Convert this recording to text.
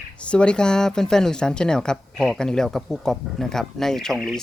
สวัสดีครับแฟนๆลุยสาน Channel ครับพ้อกันอีกแล้วกับครูกอบนะครับในช่องลุย